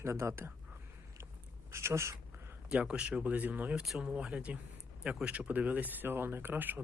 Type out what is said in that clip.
Виглядати. Що ж, дякую, що ви були зі мною в цьому огляді. Дякую, що подивились. Всього вам найкращого.